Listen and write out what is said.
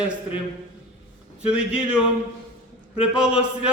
Сестри, цю неділю припало свято.